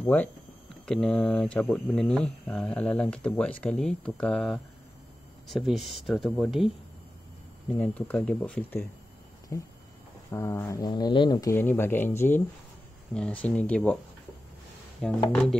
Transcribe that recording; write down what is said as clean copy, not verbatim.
Buat kena cabut benda ni. Alang-alang kita buat sekali, tukar servis throttle body dengan tukar gearbox filter. Okay. Yang lain-lain okey, yang ni bahagian enjin, yang sini gearbox. Yang ni.